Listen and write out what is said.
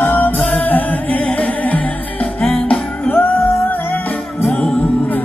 Burning and we're rolling, rolling.